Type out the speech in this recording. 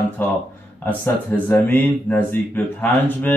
تا از سطح زمین نزدیک به 5.